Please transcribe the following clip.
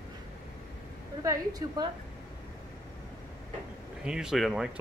What about you, Tupac? He usually doesn't like to